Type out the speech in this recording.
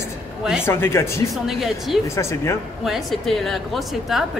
Ouais. Ils sont négatifs. Ils sont négatifs. Et ça, c'est bien. Ouais, c'était la grosse étape.